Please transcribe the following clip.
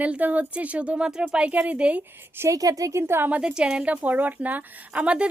তো হচ্ছে শুধুমাত্র পাইকারি দেই, সেই ক্ষেত্রে কিন্তু আমাদের চ্যানেলটা ফরওয়ার্ড না। আমাদের।